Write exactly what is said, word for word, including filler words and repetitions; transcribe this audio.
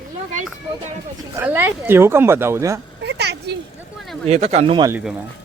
એવું કેમ બતાવું છે? એ તો કાનનું મારી લીધું મેં.